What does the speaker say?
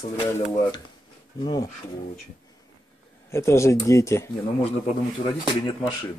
Содрали лак. Ну, Сволочи. Это же дети. Не, ну можно подумать, у родителей нет машин.